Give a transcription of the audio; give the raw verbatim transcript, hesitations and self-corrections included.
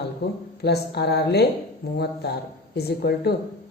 ನಾಲ್ಕು ಪ್ಲಸ್ ಆರಾರ್ಲೆ ಮೂವತ್ತಾರು is equal to.